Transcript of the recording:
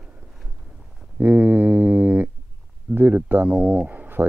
デルタのサイ